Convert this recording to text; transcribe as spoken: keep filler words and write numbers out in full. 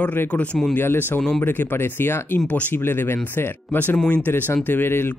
Récords mundiales a un hombre que parecía imposible de vencer. Va a ser muy interesante ver el